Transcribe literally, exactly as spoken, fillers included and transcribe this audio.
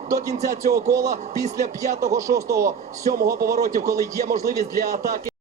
До кінця цього кола після п'ятого, шостого, сьомого поворотів, коли є можливість для атаки.